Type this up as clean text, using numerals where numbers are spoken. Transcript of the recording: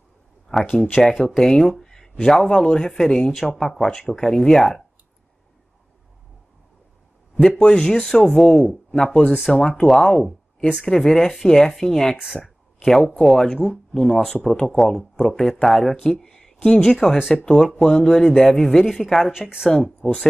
Aqui em check eu tenho já o valor referente ao pacote que eu quero enviar. Depois disso eu vou, na posição atual, escrever FF em hexa, que é o código do nosso protocolo proprietário aqui, que indica ao receptor quando ele deve verificar o checksum, ou seja,